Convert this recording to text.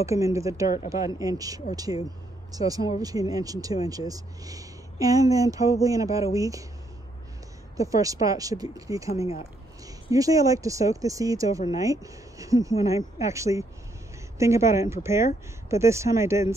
Them into the dirt about an inch or two. So somewhere between an inch and 2 inches. And then probably in about a week, the first sprout should be coming up. Usually I like to soak the seeds overnight when I actually think about it and prepare, but this time I didn't.